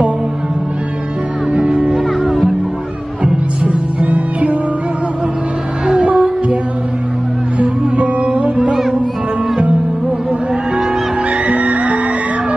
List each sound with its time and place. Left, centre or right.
1.5 s music: right
2.0 s music: centre
5.9 s music: right
7.9 s music: right
11.2 s music: right